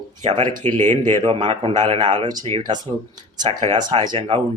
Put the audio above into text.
ఎవరికి లేనిదేదో మనకు ఉండాలనే ఆలోచన ఏమిటి అసలు? చక్కగా సహజంగా.